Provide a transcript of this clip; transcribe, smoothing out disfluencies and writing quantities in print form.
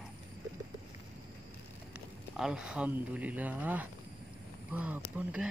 Alhamdulillah. Babon guys.